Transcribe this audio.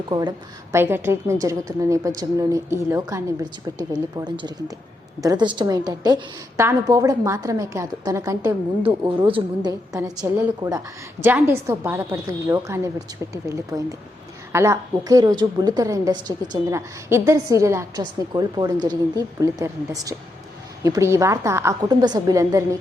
కోవడం, పైగా ట్రీట్మెంట్ జరుగుతున్న నేపథ్యంలోనే ఈ లోకాన్ని విడిచిపెట్టి వెళ్ళిపోవడం జరిగింది. దురదృష్టం ఏంటంటే తాను పోవడం మాత్రమే కాదు, తనకంటే ముందు ఓ రోజు ముందే తన చెల్లెలు కూడా జాండీస్తో బాధపడుతూ ఈ లోకాన్ని విడిచిపెట్టి వెళ్ళిపోయింది. అలా ఒకే రోజు బుల్లితెర ఇండస్ట్రీకి చెందిన ఇద్దరు సీరియల్ యాక్టర్స్ని కోల్పోవడం జరిగింది బుల్లితెర ఇండస్ట్రీ. ఇప్పుడు ఈ వార్త ఆ కుటుంబ సభ్యులందరినీ